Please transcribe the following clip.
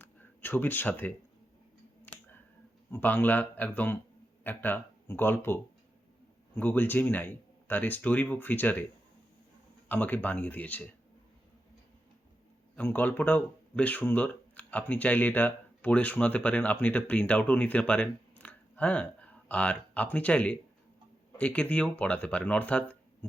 ছবির সাথে বাংলা একদম একটা গল্প গুগল জেমিনাই তার এই স্টোরি বুক ফিচারে আমাকে বানিয়ে দিয়েছে এবং গল্পটাও বেশ সুন্দর। আপনি চাইলে এটা পড়ে শোনাতে পারেন, আপনি এটা প্রিন্ট আউটও নিতে পারেন, হ্যাঁ, আর আপনি চাইলে একে দিয়েও পড়াতে পারেন, অর্থাৎ।